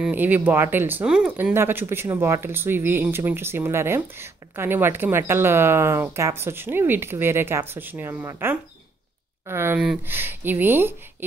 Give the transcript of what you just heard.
ఇవి బాటిల్స్, ఇందాక చూపించిన బాటిల్స్ ఇవి ఇంచుమించు సిమిలరే, కానీ వాటికి మెటల్ క్యాప్స్ వచ్చినాయి, వీటికి వేరే క్యాప్స్ వచ్చినాయి అనమాట. ఇవి.